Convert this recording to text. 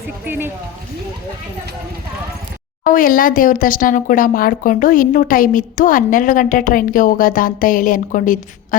ಸಿಗ್ತೀನಿ. ನಾವು ಎಲ್ಲ ದೇವ್ರ ದರ್ಶನನೂ ಕೂಡ ಮಾಡಿಕೊಂಡು ಇನ್ನೂ ಟೈಮ್ ಇತ್ತು, 12 ಗಂಟೆ ಟ್ರೈನ್ಗೆ ಹೋಗೋದಾ ಅಂತ ಹೇಳಿ.